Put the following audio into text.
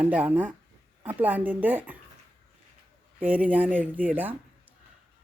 പ്ലാന്റാണ്. ആ പ്ലാന്റിന്റെ പേര് ഞാൻ എഴുതിയിടാം.